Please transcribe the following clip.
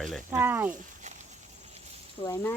เลย ใช่ สวยมาก